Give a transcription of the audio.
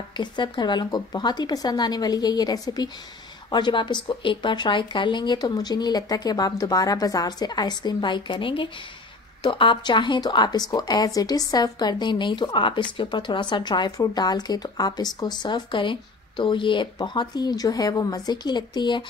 आपके सब घर वालों को बहुत ही पसंद आने वाली है ये रेसिपी। और जब आप इसको एक बार ट्राई कर लेंगे तो मुझे नहीं लगता कि अब आप दोबारा बाज़ार से ice cream by करेंगे। तो आप चाहें तो आप इसको as it is सर्व कर दें, नहीं तो आप इसके ऊपर थोड़ा सा ड्राई फ्रूट डाल के तो आप इसको सर्व करें तो ये बहुत ही जो है वो मज़े की लगती है।